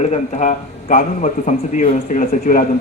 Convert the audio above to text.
ಬೆಳೆದಂತಹ ಕಾನೂನು ಮತ್ತು ಸಂಸದೀಯ ವ್ಯವಸ್ಥೆಗಳ ಸಚಿವರಾದಂತಹ.